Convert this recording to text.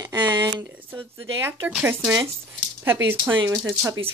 And so it's the day after Christmas. Peppy's playing with his puppy's.